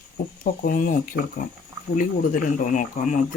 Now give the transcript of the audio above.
ഉപ്പൊക്കെ ഒന്ന് നോക്കി കൊടുക്കാം. പുളി കൂടുതലുണ്ടോ നോക്കാം. മധുരം.